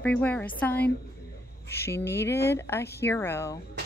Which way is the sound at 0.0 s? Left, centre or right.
Centre.